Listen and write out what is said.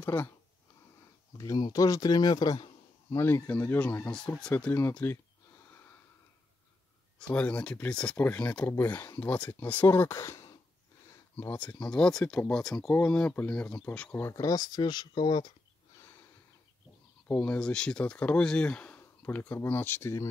В длину тоже 3 метра. Маленькая надежная конструкция 3 на 3. Свалена теплица с профильной трубы 20 на 40, 20 на 20. Труба оцинкованная, полимерно-порошковый окрас, цвет шоколад. Полная защита от коррозии. Поликарбонат 4